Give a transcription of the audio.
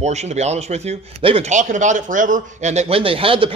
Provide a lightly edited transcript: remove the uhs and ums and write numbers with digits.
Abortion, to be honest with you. They've been talking about it forever, and that when they had the